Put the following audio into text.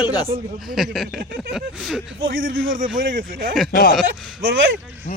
গাছ। প্রকৃতির বিপদে পড়ে গেছে। হ্যাঁ বল ভাই।